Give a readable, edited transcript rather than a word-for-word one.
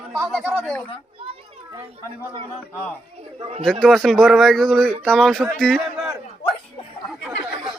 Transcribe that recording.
দেখতে পাচ্ছেন বড় ভাইগুলি তামাম শক্তি।